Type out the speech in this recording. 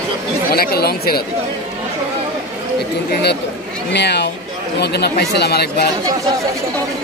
অনেকটা লং ছেড়া দিই। এই টুনটুনিটা ম্যাও তোমাকে না পাইছিলাম আরেকবার।